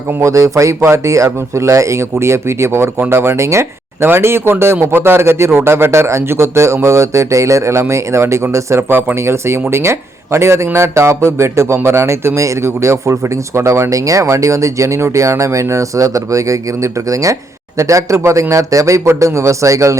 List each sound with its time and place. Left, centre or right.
0.1 s speech: right
8.9 s speech: right
9.1 s speech: right